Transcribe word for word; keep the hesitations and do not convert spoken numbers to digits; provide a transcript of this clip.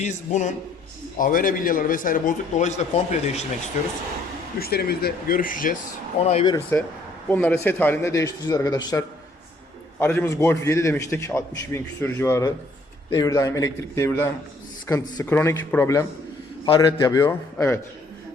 Biz bunun A V R bilyaları vesaire bozuk, dolayısıyla komple değiştirmek istiyoruz. Müşterimizle görüşeceğiz. Onay verirse bunları set halinde değiştireceğiz arkadaşlar. Aracımız Golf yedi demiştik. altmış bin küsur civarı. Devir daim elektrik devir daim sıkıntısı, kronik problem. Hararet yapıyor. Evet.